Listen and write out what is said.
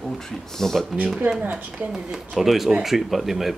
Old treats. No, but new. Chicken, chicken is it? Although it's old treat, but they might have.